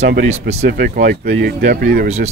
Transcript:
Somebody specific, like the deputy that was just